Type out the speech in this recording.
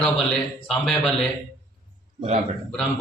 పల్లె, సాంబయ్యపల్లె, బురాంపేట.